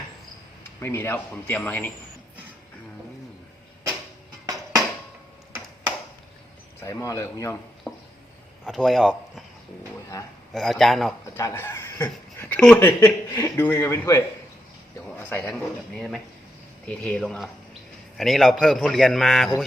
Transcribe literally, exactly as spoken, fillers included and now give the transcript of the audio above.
ไม่มีแล้วผมเตรียมมาแค่นี้ ใส่หม้อเลยคุณผู้ชม เอาถ้วยออก โอ้ยฮะ เออเอาจานออก อาจารย์ ถ้วย ดูยังไงเป็นถ้วย เดี๋ยวผมเอาใส่ทั้งแบบนี้ได้ไหมเทๆลงเอา อันนี้เราเพิ่มทุเรียนมาคุณผู้